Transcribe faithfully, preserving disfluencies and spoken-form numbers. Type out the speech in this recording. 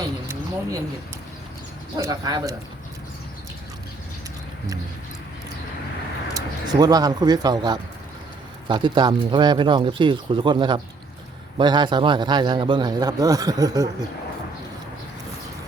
อย่างบ่มีหยังเฮ็ด ค่อยก็ขายไปละ อืม สมมติว่าคันโควิดเข้ากับ ฝากติดตามพ่อแม่พี่น้อง FC คุณทุกคนนะครับ บ่ได้ทายสาวน้อยกับทายทางกับเบิ้งให้นะครับเด้อ